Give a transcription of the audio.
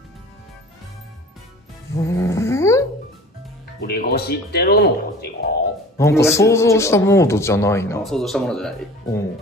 俺が知ってるのと違う。なんか想像したモードじゃないな。想像したものじゃない。うん。